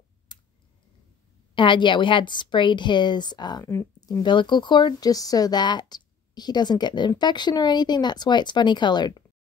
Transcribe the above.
And yeah, we had sprayed his umbilical cord just so that he doesn't get an infection or anything. That's why it's funny colored.